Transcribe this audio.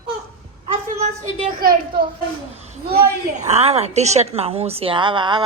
આસમાસી દેખાડતો જોઈ લે. આવા ટી શર્ટમાં હું છે આવા આવા.